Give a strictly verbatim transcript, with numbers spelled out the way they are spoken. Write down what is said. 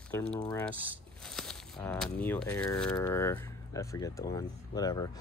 Thermarest, uh, Neo Air, I forget the one, whatever.